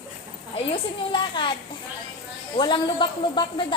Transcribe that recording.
Ayusin yung lakad. Walang lubak-lubak na.